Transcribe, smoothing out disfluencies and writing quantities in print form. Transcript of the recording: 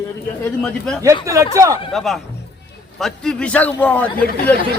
எது மதிப்பு? 8 லட்சம். பாப்பா, 10 பைசாக்கு போவோம். 8 லட்சம்.